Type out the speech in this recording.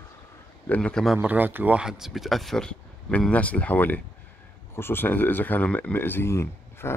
لأنه كمان مرات الواحد بيتأثر من الناس اللي حواليه، خصوصا إذا كانوا مأذيين.